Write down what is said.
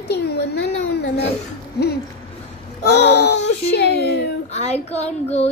Oh, shoot. I can't go.